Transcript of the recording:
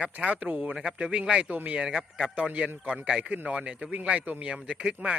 ครับเช้าตรู่นะครับจะวิ่งไล่ตัวเมียนะครับกับตอนเย็นก่อนไก่ขึ้นนอนเนี่ยจะวิ่งไล่ตัวเมียมันจะคึกมาก